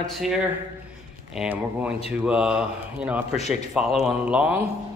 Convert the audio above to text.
Here, and we're going to, you know, I appreciate you following along.